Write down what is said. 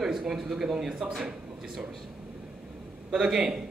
Is going to look at only a subset of disorders. But again,